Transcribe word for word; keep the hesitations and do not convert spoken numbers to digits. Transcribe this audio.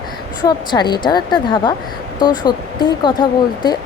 সব ছাড়িয়ে এটাও একটা ধাবা। তো সত্যিই কথা বলতে।